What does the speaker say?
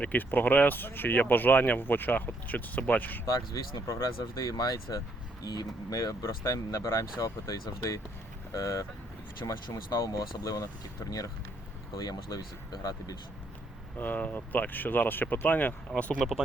Якийсь прогрес, чи є бажання в очах, от, чи ти це бачиш? Так, звісно, прогрес завжди мається, і ми ростемо, набираємося опиту і завжди вчимось чомусь новому, особливо на таких турнірах, коли є можливість грати більше. Так, ще зараз ще питання. А наступне питання.